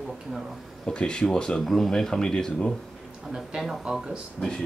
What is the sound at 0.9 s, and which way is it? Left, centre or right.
Speech, centre.